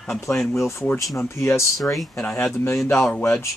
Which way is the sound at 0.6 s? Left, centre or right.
Left.